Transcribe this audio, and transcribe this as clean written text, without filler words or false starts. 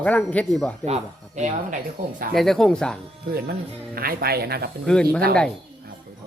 กำลังเฮ็ดนี่บ่เป็น ครับ นี่บ่ครับ แต่ว่ามันได้แต่โครงสร้าง ได้แต่โครงสร้าง พื้นมันหายไปนะครับเป็น พื้นมันทันได้ ครับ